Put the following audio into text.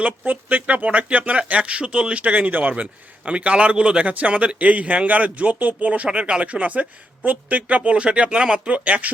প্রত্যেকটা প্রোডাক্টই আপনারা 140 টাকায় নিতে পারবেন। আমি কালারগুলো দেখাচ্ছি। আমাদের এই হ্যাঙ্গারে যত পোলো শার্টের কালেকশন আছে প্রত্যেকটা পোলো শার্টই আপনারা মাত্র 100।